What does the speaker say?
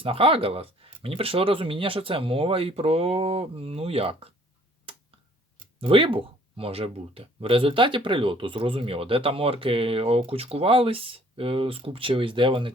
На Хагалас, мені прийшло розуміння, що це мова і про, ну як, вибух може бути. В результаті прильоту, зрозуміло, де там орки окучкувались, скупчились, де вони.